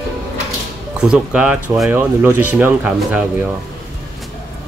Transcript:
구독과 좋아요 눌러주시면 감사하고요.